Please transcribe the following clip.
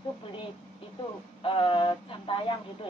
Itu beli itu jam tayang gitu.